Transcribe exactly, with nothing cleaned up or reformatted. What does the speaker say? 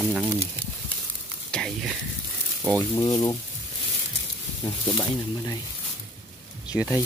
Lặng mình chạy rồi mưa luôn. Nè, cái bẫy nằm ở đây chưa thấy.